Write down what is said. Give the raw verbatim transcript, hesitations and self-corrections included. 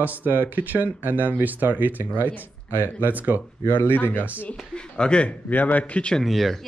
Us the kitchen and then we start eating, right? Yes. Alright, let's go. You are leading us. Okay, we have a kitchen here.